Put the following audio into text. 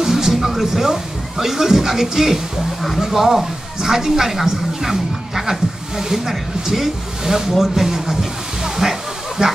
무슨 생각을 했어요? 이걸 생각했지? 아니고 사진관에 가 사진 한번 박자가 옛날에 그렇지? 내가 뭔 생각이. 네. 자.